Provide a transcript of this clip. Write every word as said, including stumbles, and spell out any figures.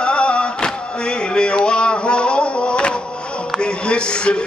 لواه به.